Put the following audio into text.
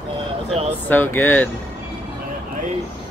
So good.